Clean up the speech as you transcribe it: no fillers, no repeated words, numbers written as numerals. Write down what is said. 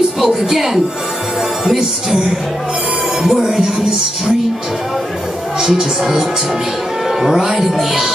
Spoke again. Mr. Word on the Street. She just looked at me right in the eye.